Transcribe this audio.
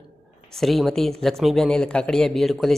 Shrimati Laxmiben L Kakadiya B Ed college.